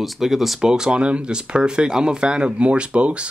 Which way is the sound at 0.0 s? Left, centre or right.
Centre.